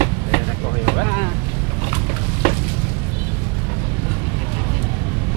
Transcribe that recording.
Dari takoh nyoe kan? Ha.